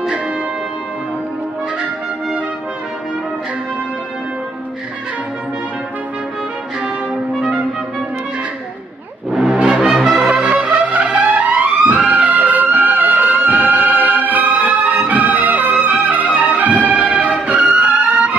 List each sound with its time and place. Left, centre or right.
9.5 s music: right
9.9 s music: centre
10.7 s music: right